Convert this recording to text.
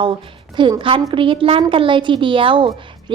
ถึงขั้นกรี๊ดลั่นกันเลยทีเดียว